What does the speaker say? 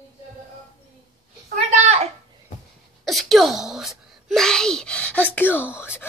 We're not. Excuse me. Excuse.